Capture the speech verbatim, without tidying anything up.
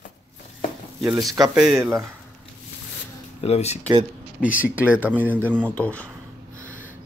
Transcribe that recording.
Y el escape de la, de la bicicleta, bicicleta, miren, del motor.